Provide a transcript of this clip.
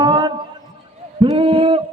One, two.